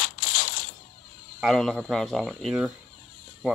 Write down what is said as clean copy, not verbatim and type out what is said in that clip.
I don't know how to pronounce that one either.